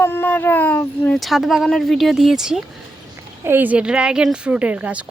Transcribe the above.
আমার ছাদ বাগানের ভিডিও দিয়েছি। এই যে ড্র্যাগন ফ্রুটের গাছ।